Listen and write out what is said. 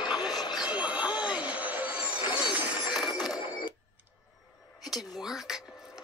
Oh, come on. It didn't work.